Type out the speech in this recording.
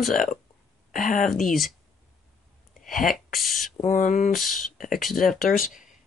That have these hex ones, hex adapters.